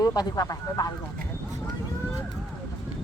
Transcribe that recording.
ไปดีกว่าไปบ๊ายบายดีกว่าไป